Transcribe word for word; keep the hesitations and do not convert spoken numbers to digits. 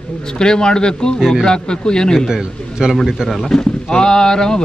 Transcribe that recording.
Spray ಮಾಡಬೇಕು, ಗೊಬ್ಬರ ಹಾಕ್ಬೇಕು, ಏನೂ ಇಲ್ಲ. ಇಲ್ಲ, ಚೋಲಮಂಡಿ ಥರ ಅಲ್ಲ. ಆರಾಮ.